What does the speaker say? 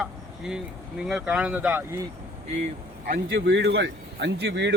ഈ നിങ്ങൾ കാണുന്നതാ ഈ 5 വീടുകൾ.